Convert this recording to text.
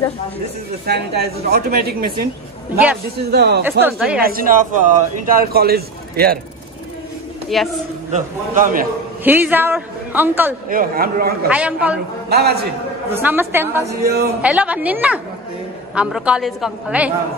This is the sanitizer automatic machine. Now, this is the first machine of entire college here. Yes. Look, come here. He is our uncle. यो हाम्रो uncle. Hi uncle. मामाजी। नमस्ते uncle. Hello भनिदिनु न हाम्रो कलेजको uncle है।